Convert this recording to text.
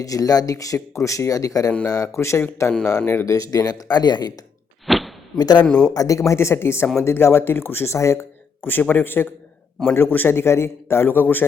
जिल्हा अधीक्षक कृषी अधिकाऱ्यांना, कृषी आयुक्तांना निर्देश देण्यात आले आहेत. मित्रांनो, अधिक माहितीसाठी संबंधित गावातील कृषी सहाय्यक, कृषी पर्यवेक्षक, मंडळ कृषी अधिकारी, तालुका कृषी.